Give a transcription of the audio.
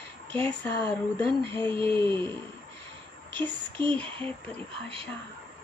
कैसा रुदन है ये, किसकी है परिभाषा।